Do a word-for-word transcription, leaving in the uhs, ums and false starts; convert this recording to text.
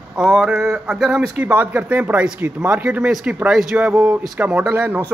और अगर हम इसकी बात करते हैं प्राइस की, तो मार्केट में इसकी प्राइस जो है वो, इसका मॉडल है नौ सौ।